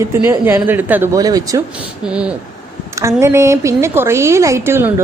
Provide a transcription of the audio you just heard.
ഞാനതെടുത്ത് അതുപോലെ വെച്ചു. അങ്ങനെ പിന്നെ കുറേ ലൈറ്റുകളുണ്ട്.